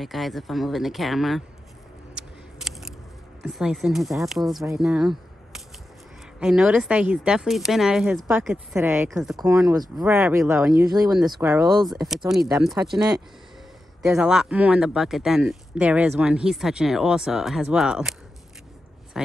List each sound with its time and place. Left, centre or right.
0.0 s speech: centre
2.1 s a sound: centre
3.4 s speech: centre
4.7 s a sound: centre
6.4 s speech: centre
10.9 s speech: centre
11.9 s speech: centre
19.1 s speech: centre